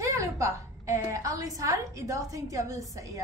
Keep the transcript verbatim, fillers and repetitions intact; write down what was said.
Hej allihopa! Eh, Alice här. Idag tänkte jag visa er.